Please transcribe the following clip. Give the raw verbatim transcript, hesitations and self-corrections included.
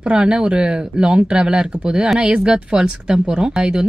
சூப்பரான ஒரு லாங் டிராவலா இருக்க போகுது. ஆனா ஏஸ்காத் ஃபால்ஸ்க்கு தான் போறோம். இது வந்து.